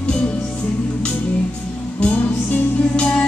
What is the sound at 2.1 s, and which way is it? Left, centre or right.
Music, left.